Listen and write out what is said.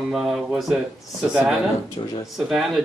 Was it Savannah? Georgia. Savannah,